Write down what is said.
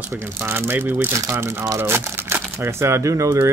We can find. Maybe we can find an auto. Like I said, I do know there